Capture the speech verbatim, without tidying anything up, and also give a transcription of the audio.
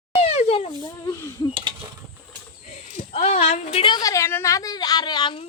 ও, আমি ভিডিও করে না। আরে আমি।